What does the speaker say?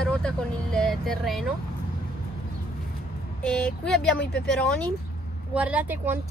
Rota con il terreno. E qui abbiamo i peperoni, guardate quanti.